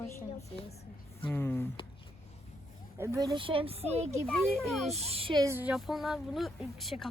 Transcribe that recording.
Şemsiyesi. Böyle şemsiye gibi şey, Japonlar bunu şey.